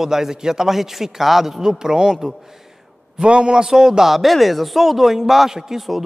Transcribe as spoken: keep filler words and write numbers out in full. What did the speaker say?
Soldar isso aqui já tava retificado, tudo pronto. Vamos lá soldar. Beleza, soldou embaixo aqui, soldou.